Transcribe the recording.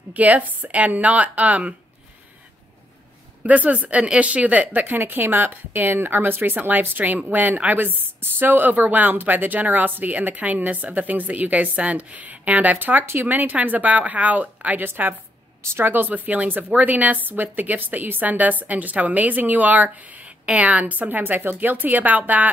gifts and not, this was an issue that kind of came up in our most recent live stream when I was so overwhelmed by the generosity and the kindness of the things that you guys send. And I've talked to you many times about how I just have struggles with feelings of worthiness with the gifts that you send us and just how amazing you are. And sometimes I feel guilty about that.